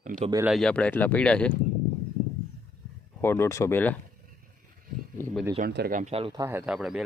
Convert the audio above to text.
એમ તો બેલા જે આપણે એટલા પડ્યા છે, 100-150 બેલા, એ બધું ચણતર કામ ચાલુ થાય તો આપણે બેલા.